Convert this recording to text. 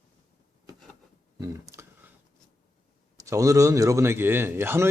자, 오늘은 여러분에게 하노이.